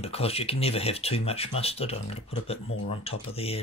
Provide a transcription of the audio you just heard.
Because you can never have too much mustard, I'm going to put a bit more on top of there.